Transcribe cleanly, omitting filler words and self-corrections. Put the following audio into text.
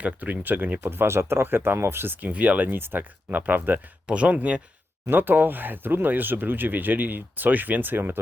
który niczego nie podważa, trochę tam o wszystkim wie, ale nic tak naprawdę porządnie, no to trudno jest, żeby ludzie wiedzieli coś więcej o metodzie.